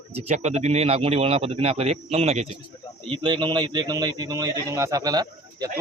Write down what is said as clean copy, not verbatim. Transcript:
Zigzag पद्धतीने, नागमोडी वळणा पद्धतीने आपल्याला एक नमुना घ्यायचे. इथलं एक नमुना, इथलं एक नमुना, इथलं एक नमुना, इथलं एक नमुना, असं आपल्याला या.